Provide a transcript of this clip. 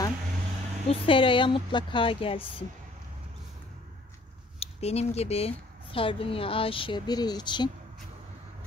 Bu seraya mutlaka gelsin. Benim gibi sardunya aşığı biri için.